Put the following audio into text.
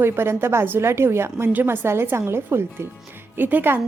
होईपर्यंत बाजूला ठेवूया, म्हणजे मसाले चांगले फुलतील. इथे कांदा.